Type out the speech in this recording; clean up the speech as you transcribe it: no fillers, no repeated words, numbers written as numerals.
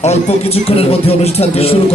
অল্প কিছুক্ষণের মধ্যে অনুষ্ঠানটি শুরু।